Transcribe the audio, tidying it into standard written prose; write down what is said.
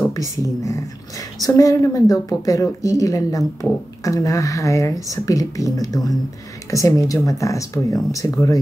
Opisina. So meron naman daw po, pero iilan lang po ang na-hire sa Pilipino doon. Kasi medyo mataas po yung siguro.